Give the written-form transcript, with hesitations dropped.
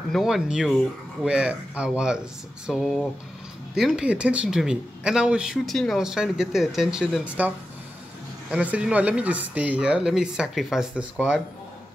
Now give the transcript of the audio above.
No one knew where I was, so they didn't pay attention to me. And I was shooting, I was trying to get their attention and stuff. And I said, you know what, let me just stay here. Let me sacrifice the squad.